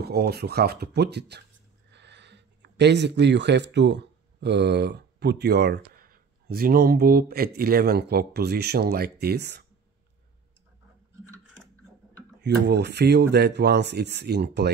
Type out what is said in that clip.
Also have to put it. Basically, you have to put your xenon bulb at 11 o'clock position like this. You will feel that once it's in place.